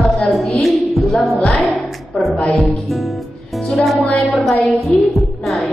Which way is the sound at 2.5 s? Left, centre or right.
Centre.